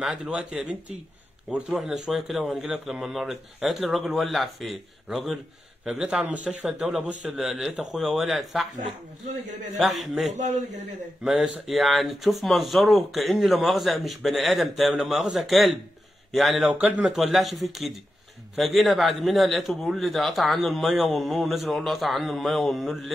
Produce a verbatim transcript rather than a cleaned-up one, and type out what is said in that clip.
معاه دلوقتي يا بنتي؟ وقلت له إحنا شوية كده وهنجي لك لما النار. قالت لي الراجل ولع فين؟ الراجل. فجريت على المستشفى الدولة، بص لقيت أخويا والع فحم. فحم لون الجلابية ده. فحم. والله لون الجلابية ده. ما يس... يعني تشوف منظره كأني لا مؤاخذة مش بني آدم تمام، لا مؤاخذة كلب، يعني لو كلب ما تولعش فيه كده. فجينا بعد منها لقيته بيقول لي ده قطع عنا المية والنور، نازل أقول له قطع عنا المية والنور ليه؟